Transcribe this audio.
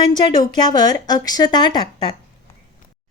डोक्यावर अक्षता टाकतात.